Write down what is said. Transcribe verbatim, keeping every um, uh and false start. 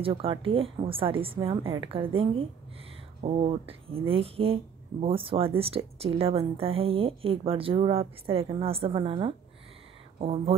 जो काटी है वो सारी इसमें हम ऐड कर देंगे। और ये देखिए बहुत स्वादिष्ट चीला बनता है ये। एक बार ज़रूर आप इस तरह का नाश्ता बनाना और बहुत।